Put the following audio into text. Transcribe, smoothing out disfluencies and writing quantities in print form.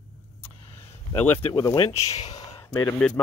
I lift it with a winch, made a mid-mount.